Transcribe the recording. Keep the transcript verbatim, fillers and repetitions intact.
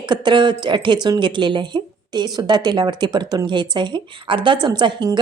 एकत्र ठेचून घेतलेले आहे, ते सुद्धा तेलावरती परतून घ्यायचं आहे. अर्धा चमचा हिंग.